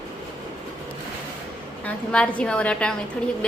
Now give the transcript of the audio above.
આમાંથી માર જીવા અટાણમાં થોડી.